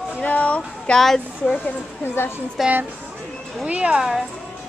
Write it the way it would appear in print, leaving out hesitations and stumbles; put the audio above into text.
You know, guys working at the concession stand. We are.